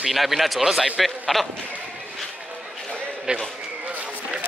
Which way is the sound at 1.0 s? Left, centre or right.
Centre.